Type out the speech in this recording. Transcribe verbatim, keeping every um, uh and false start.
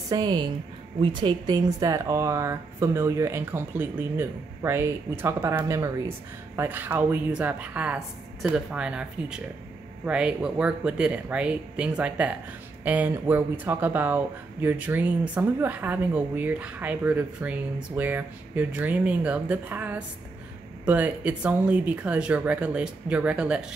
Saying we take things that are familiar and completely new, right? We talk about our memories, like how we use our past to define our future, right? What worked, what didn't, right? Things like that. And where we talk about your dreams, some of you are having a weird hybrid of dreams where you're dreaming of the past, but it's only because your recollection, your recollection